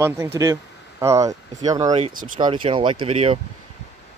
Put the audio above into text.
Fun thing to do. If you haven't already, subscribe to the channel, like the video.